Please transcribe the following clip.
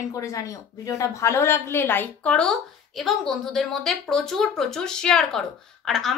করে জানিও। ভিডিওটা ভালো লাগলে লাইক করো এবং বন্ধুদের মধ্যে প্রচুর প্রচুর শেয়ার করো। আর